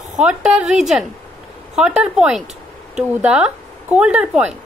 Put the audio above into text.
Hotter region, hotter point to the colder point.